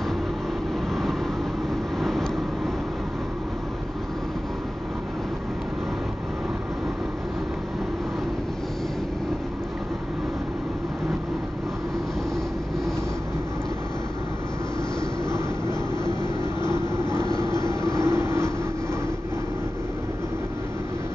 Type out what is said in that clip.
(no speech)